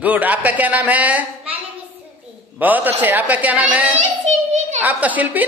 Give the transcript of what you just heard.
Good. आपका क्या नाम है? बहुत अच्छे। आपका क्या नाम है? आपका शिल्पी।